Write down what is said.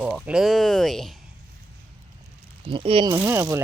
ออกเลย มื้ออื่นมื้อฮือพู้น